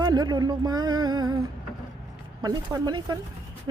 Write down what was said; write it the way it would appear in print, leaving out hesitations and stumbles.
เดี๋ยวหล่นลงมา มานี่ก่อน มานี่ก่อน